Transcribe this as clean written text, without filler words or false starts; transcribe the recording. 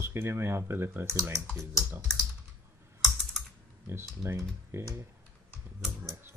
उसके लिए मैं यहाँ पे देखो ऐसी लाइन खींच देता हूँ, इस लाइन के इधर बैक।